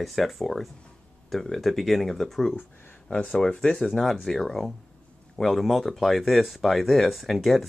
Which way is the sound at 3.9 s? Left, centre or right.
Centre.